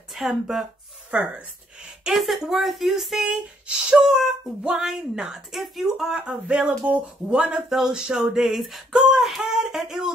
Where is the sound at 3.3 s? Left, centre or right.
Right.